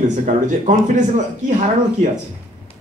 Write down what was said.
কারণে যে কনফিডেন্স, কি হারানোর কি আছে?